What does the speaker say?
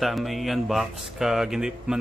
May unbox kag hindi man.